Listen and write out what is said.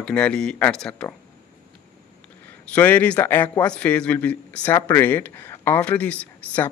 Organelle, etc. So here is the aqueous phase will be separate. After this